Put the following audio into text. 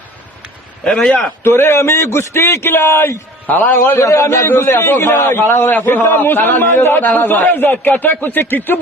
এ ভাইয়া, তোরে আমি গুষ্টি কিলাই। তোরে আমি গুষ্টি কিলাই। এটা মুসলমান জাত, কুতুরের জাত, কাটা কুচে কিছু।